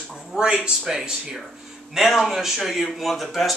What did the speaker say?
Great space here. Now I'm going to show you one of the best